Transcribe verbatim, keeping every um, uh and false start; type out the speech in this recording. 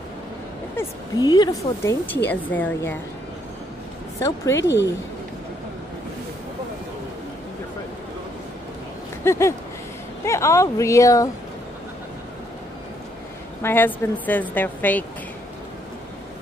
Look at this beautiful dainty azalea. So pretty. They're all real. My husband says they're fake.